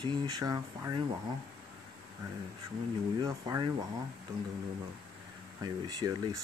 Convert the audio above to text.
金山华人网，什么纽约华人网等等等等，还有一些类似。